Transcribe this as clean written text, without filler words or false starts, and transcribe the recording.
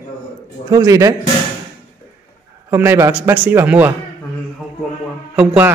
Thuốc gì đấy? Hôm nay bác sĩ bảo mua à? Ừ, hôm qua mua. Hôm qua.